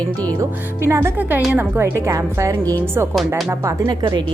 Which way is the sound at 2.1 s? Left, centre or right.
Right.